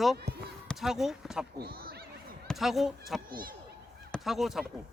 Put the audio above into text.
차고 잡고 차고 잡고 차고 잡고.